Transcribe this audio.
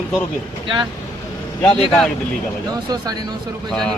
100 रुपये। क्या? क्या देखा है दिल्ली का बाजार? 900, 950 रुपये। हाँ।